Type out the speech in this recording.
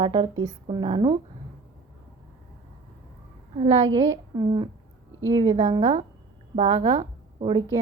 Water తీసుకున్నాను. అలాగే ఈ విధంగా బాగా ఉడికే.